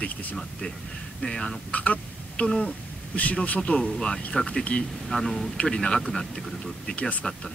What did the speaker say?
できてしまって、でかかとの後ろ外は比較的距離長くなってくるとできやすかったん。